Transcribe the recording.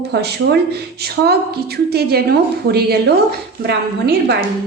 ফসল সব কিছুতে যেন ভরে গেল ব্রাহ্মণের বাড়ি।